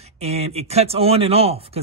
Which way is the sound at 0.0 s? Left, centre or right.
Right.